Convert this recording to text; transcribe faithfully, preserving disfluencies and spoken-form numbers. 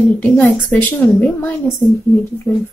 The expression will be minus infinity to infinity.